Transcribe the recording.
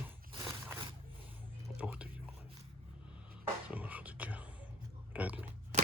Ух ти, йо. Це ну що таке? Redmi.